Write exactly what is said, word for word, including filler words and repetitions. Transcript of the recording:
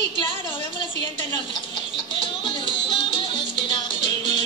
Claro, veamos la siguiente nota.